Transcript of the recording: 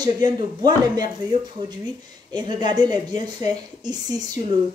Je viens de boire les merveilleux produits et regardez les bienfaits ici sur le